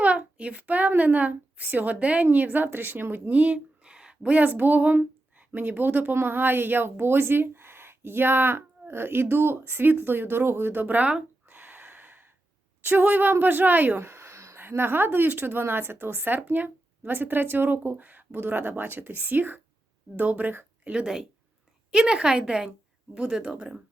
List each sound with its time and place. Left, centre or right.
0.0 s a child's voice: right
3.3 s speech: right
3.8 s a sound: right
4.4 s speech: right
10.8 s speech: right
11.4 s a sound: right
12.8 s speech: right
14.0 s speech: right
21.9 s a woman's voice: centre